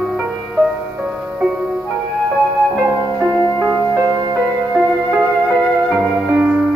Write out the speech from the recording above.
(no speech)